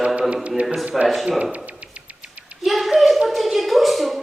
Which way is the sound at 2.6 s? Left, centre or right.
Centre.